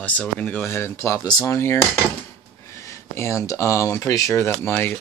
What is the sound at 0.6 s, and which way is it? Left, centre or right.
Speech, left.